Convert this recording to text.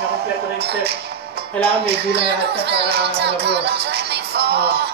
Nakumpleto na yung step. Kailangan may bilang lahat siya para alam mo. Oh.